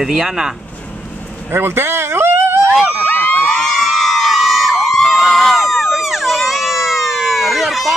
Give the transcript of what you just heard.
Diana. ¡Eh, volteen! ¡Arriba el